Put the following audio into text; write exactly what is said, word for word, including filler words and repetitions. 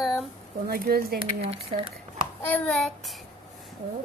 Ona göz de mi yapsak? Evet. Hop.